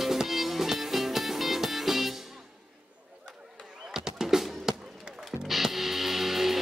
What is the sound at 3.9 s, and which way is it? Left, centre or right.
Music, centre.